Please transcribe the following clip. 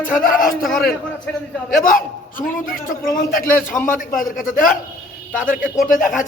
ছেড়ে দেওয়ার ব্যবস্থা করেন এবং সুনির্দিষ্ট প্রমাণ থাকলে সাংবাদিক ভাইদের কাছে দেন, তাদেরকে কোর্টে দেখা।